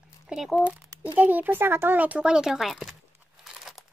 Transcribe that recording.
그리고 이대휘 포사가 떡메 두 권이 들어가요.